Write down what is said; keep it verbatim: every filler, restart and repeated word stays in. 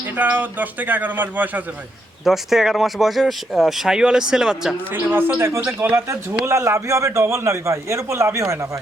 এটাও দশ থেকে এগারো মাস বয়স আছে ভাই। দশ থেকে এগারো মাস বয়সের শাহিওয়ালের ছেলে বাচ্চা। ছেলে বাচ্চা, দেখো যে গলাতে ঝুল আর লাভই হবে ডবল নাভি ভাই, এর উপর লাভই হয় না ভাই।